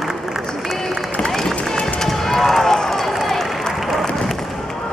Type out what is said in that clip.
至急第2試合場へお越しください。